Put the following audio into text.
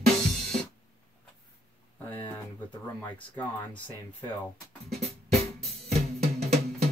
And with the room mics gone, same fill.